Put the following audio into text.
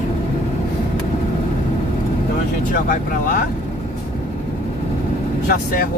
Então a gente já vai para lá. Já serro.